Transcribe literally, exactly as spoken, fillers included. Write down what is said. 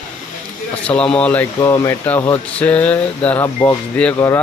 আসসালামু আলাইকুম। এটা হচ্ছে দেড় হাফ বক্স দিয়ে করা।